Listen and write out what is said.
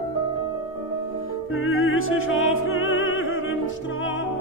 Bis ich auf höherem Strahl.